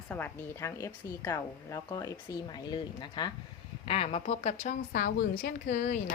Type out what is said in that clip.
สวัสดีทั้ง FC เก่าแล้วก็ FC ใหม่เลยนะคะ มาพบกับช่องสาวหวึงเช่นเคยนะ